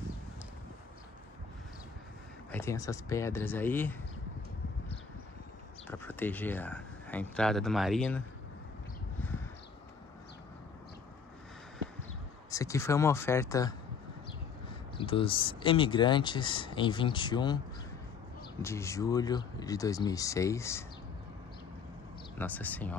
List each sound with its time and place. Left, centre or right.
2.5 s speech: centre
5.9 s speech: centre
12.4 s speech: centre
15.0 s speech: centre
22.4 s speech: centre